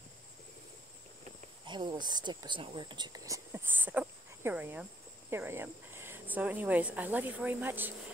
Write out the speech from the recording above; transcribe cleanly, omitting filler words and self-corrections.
I have a little stick, but it's not working too good. So here I am. Here I am. So anyways, I love you very much.